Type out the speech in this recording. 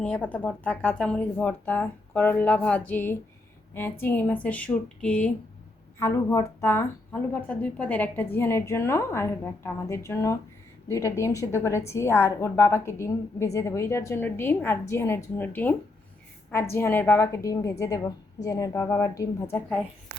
ধনিয়া পাতা ভর্তা, কাঁচামরিচ ভর্তা, করলা ভাজি, চিংড়ি মাছের শুটকি, আলু ভর্তা। আলু ভর্তা দুই পদের, একটা জিহানের জন্য আর হলো একটা আমাদের জন্য। দুইটা ডিম সিদ্ধ করেছি, আর ওর বাবাকে ডিম ভেজে দেবো। এটার জন্য ডিম আর জিহানের জন্য ডিম, আর জিহানের বাবাকে ডিম ভেজে দেবো। জিহানের বাবা আবার ডিম ভাজা খায়।